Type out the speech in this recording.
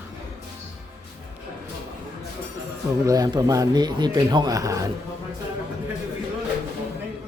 โรงแรมประมาณนี้นี่เป็นห้องอาหาร